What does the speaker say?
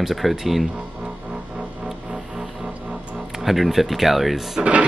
Of protein, 150 calories.